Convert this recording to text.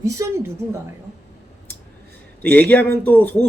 윗선이 누군가요? 얘기하면 또.